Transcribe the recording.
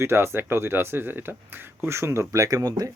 দুইটা আছে, একটাও দুইটা আছে। এটা খুবই সুন্দর ব্ল্যাকের মধ্যে।